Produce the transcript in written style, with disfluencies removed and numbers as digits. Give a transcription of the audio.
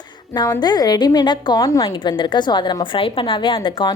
நான் வந்து ரெடிமேடாக கார்ன் வாங்கிட்டு வந்திருக்கேன். ஸோ அதை நம்ம ஃப்ரை பண்ணாவே அந்த கார்ன்.